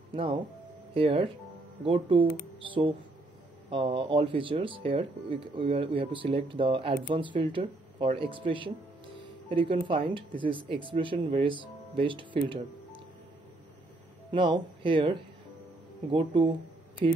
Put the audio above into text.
Now here go to show all features. Here we have to select the advanced filter or expression. Here you can find this is expression based filter. Now here go to fill.